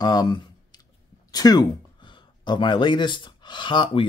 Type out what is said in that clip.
Two of my latest Hot Wheels.